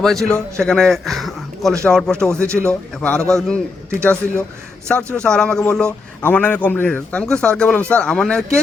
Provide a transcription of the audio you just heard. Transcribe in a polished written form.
সবাই ছিল সেখানে, কলেজটা আউটপোস্টে ওসি ছিল, এরপর আরও কয়েকজন টিচার ছিল, স্যার ছিল। স্যার আমাকে বললো আমার নামে কমপ্লেন হয়েছে। আমি স্যারকে বললাম, স্যার আমার নামে কে